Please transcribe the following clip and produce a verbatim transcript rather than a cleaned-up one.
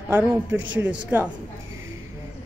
A romperci le scatole.